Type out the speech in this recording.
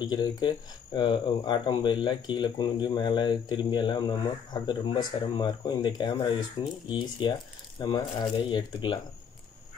பிடிக்கிறதுக்கு ஆட்டோமொபைலில் கீழே குனிஞ்சு மேலே திரும்பி எல்லாம் நம்ம பார்க்க ரொம்ப சிரமமாக இருக்கும். இந்த கேமரா யூஸ் பண்ணி ஈஸியாக நம்ம அதை எடுத்துக்கலாம்.